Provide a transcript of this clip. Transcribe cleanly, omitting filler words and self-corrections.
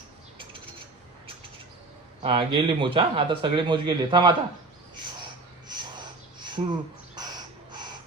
हा, गेली मूछ. हा, आता सगळी मूछ गेली. थांब आता.